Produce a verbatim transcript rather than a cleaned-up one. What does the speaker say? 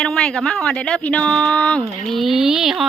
น้องไม้กับมาฮอดได้เด้อพี่น้อง นี่ฮอ